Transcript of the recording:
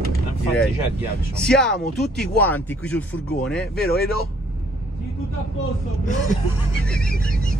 Infatti c'è il ghiaccio. Siamo tutti quanti qui sul furgone, vero Edo? Sì, tutto a posto, bro.